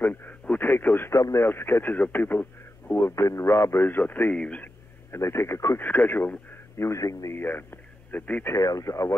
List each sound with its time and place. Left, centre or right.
0.0 s radio: left
1.1 s speech: left
1.5 s speech: left
3.2 s speech: left
3.8 s a man's voice: left
5.1 s speech: left
5.8 s speech: left
6.8 s speech: left
7.3 s a man's voice: left
8.5 s speech: left